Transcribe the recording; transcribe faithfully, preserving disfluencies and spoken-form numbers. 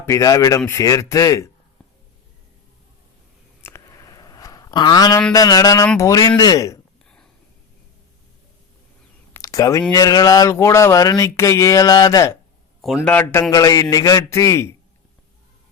பிதாவிடம் சேர்த்து ஆனந்த நடனம் புரிந்து கவிஞர்களால் கூட வர்ணிக்க இயலாத கொண்டாட்டங்களை நிகழ்த்தி.